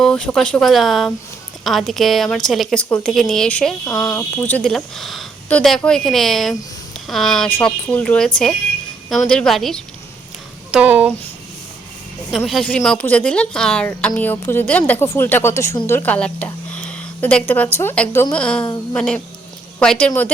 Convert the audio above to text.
সকাল সকাল আদিকে আমার ছেলেকে স্কুল থেকে নিয়ে এসে পুজো দিলাম। তো দেখো এখানে সব ফুল রয়েছে আমাদের বাড়ির। তো আমার শাশুড়ি মাও পুজো দিলেন আর আমিও পুজো দিলাম। দেখো ফুলটা কত সুন্দর কালারটা, তো দেখতে পাচ্ছ একদম মানে হোয়াইটের মধ্যে।